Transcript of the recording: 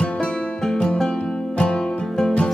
(no speech)